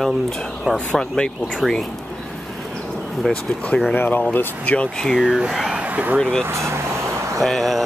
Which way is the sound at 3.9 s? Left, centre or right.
Left.